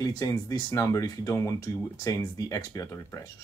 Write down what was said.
Change this number if you don't want to change the expiratory pressure.